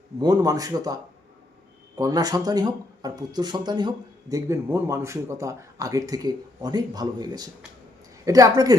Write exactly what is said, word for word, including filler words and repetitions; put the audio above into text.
মন মানসিকতা, কন্যা সন্তানই হোক আর পুত্র সন্তানই হোক, দেখবেন মন মানসিকতা আগের থেকে অনেক ভালো হয়ে গেছে। এটা আপনাকে।